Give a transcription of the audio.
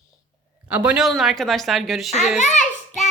Abone olun arkadaşlar. Görüşürüz. Arkadaşlar.